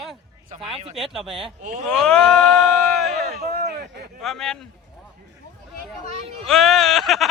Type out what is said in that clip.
31แล้วแหม โอ้ย ว่าแมน เออ